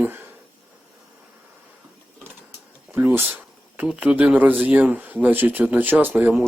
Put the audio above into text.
Плюс тут один роз'єм, значить, одночасно я можу.